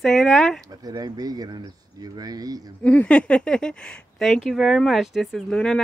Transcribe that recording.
Say that? If it ain't vegan, and you ain't eating. Thank you very much. This is Luna.